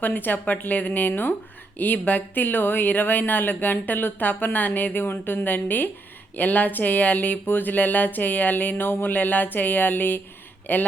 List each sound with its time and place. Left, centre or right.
0.0 s speech: left